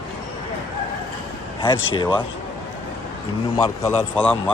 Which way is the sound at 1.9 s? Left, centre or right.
Centre.